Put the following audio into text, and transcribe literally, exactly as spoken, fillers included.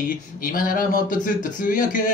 今ならもっとずっと強く。